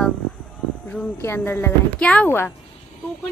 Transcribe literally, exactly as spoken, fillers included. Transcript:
अब रूम के अंदर लगाएं। क्या हुआ?